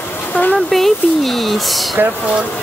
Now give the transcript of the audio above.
Allemaal baby's. Careful.